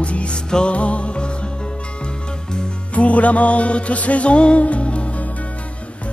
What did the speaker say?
Transistor pour la morte saison.